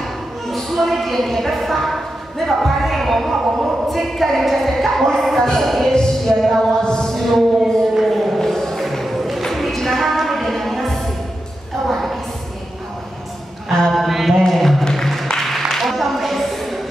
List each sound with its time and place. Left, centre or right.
0.5 s speech: centre
5.7 s music: centre
6.8 s chant: centre
7.1 s chant: centre
7.6 s a sound: centre
8.4 s music: centre
11.9 s a sound: centre
13.9 s mantra: centre
14.5 s a sound: centre